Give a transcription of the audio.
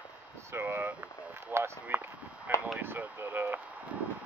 So last week Emily said that.